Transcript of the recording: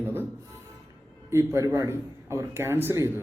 ഈ പരിപാടി അവർ ക്യാൻസൽ ചെയ്തു.